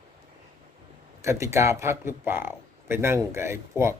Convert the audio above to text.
กติกาพรรคหรือเปล่า ไปนั่งกับไอ้พวก